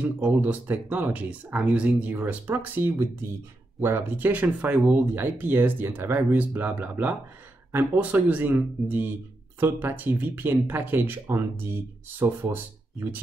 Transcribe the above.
All those technologies. I'm using the reverse proxy with the web application firewall, the IPS, the antivirus, blah, blah, blah. I'm also using the third-party VPN package on the Sophos UTM.